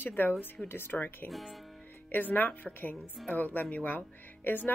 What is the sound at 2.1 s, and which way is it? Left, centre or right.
A woman's voice, left.